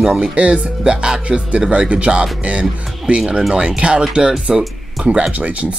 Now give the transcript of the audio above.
Normally is. The actress did a very good job in being an annoying character, so congratulations.